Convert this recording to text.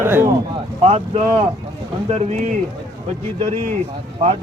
5, 10, 15, 20, 25, 30, 5.